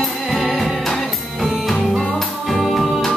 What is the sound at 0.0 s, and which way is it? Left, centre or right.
Music, centre.